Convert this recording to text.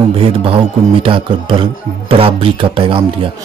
भेदभाव को मिटाकर बराबरी का पैगाम दिया।